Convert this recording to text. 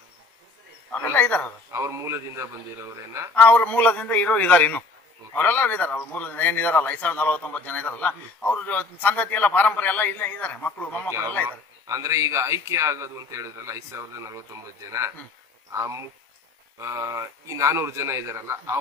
ಅವರೆಲ್ಲ ಇದಾರೆ ಅವರು. ಅವ್ರ ಮೂಲದಿಂದ ಬಂದಿರೋರೇನ? ಅವ್ರ ಮೂಲದಿಂದ ಇರೋರು ಇದಾರೆ ಇನ್ನು. ಅವರೆಲ್ಲರೂ ಇದಾರೆ. ಅವ್ರ ಮೂಲದಿಂದ ಏನಿದಾರಲ್ಲ, 5049 ಜನ ಇದಾರಲ್ಲ, ಅವ್ರ ಸಂಗತಿ ಎಲ್ಲ ಪಾರಂಪರ್ಯ ಎಲ್ಲ ಇಲ್ಲೇ ಇದಾರೆ. ಮಕ್ಕಳು ಮೊಮ್ಮಕ್ಕಳು ಎಲ್ಲ ಇದ್ದಾರೆ. ಅಂದ್ರೆ ಈಗ ಐಕ್ಯ ಆಗೋದು ಅಂತ ಹೇಳಿದ್ರಲ್ಲ, 5049 ಜನ, ಈ 400 ಜನ ಇದಾರಲ್ಲ.